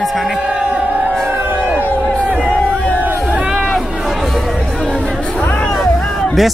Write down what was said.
Lamichhane.